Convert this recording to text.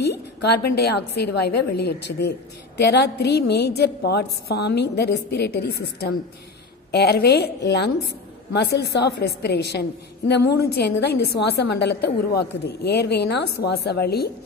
Carbon dioxide வாயுவை வெளியேற்றுது. There are three major parts forming the respiratory system: airway, lungs, muscles of respiration. இந்த மூணும் சேர்ந்து தான் இந்த சுவாச மண்டலத்தை உருவாக்குது. ஏர்வேனா சுவாச வழி.